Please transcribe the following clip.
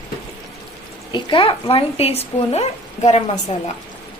ఇక 1 tea spoon garam masala.